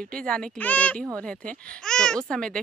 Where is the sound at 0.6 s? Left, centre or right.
Left.